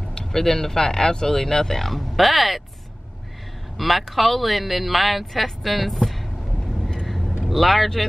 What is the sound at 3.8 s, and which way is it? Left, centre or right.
Speech, centre.